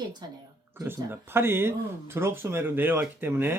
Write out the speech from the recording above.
괜찮아요. 그렇습니다. 팔이 드롭 소매로 내려왔기 때문에.